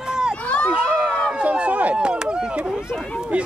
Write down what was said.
He's onside. He's getting onside.